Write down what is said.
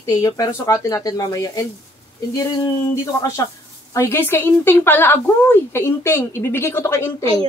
Teo, pero sukatin natin mamaya. And hindi rin dito kakasya. Ay guys, kay Inting pala. Agoy! Kay Inting. Ibibigay ko to kay Inting.